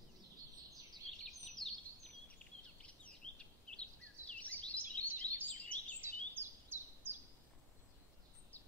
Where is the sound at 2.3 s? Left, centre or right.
Centre.